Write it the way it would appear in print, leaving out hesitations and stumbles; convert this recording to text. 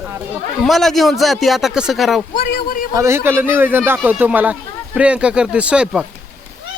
मला घेऊन जाते, आता कसं करावं? आता हे कलं नियोजन दाखवतो मला. प्रियंका करते स्वयंपाक.